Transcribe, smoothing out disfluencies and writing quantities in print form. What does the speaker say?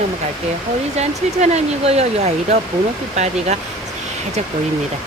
넘어갈게요. 호이잔 7,000원이고요. 이 아이도 분홍빛 body가 살짝 보입니다.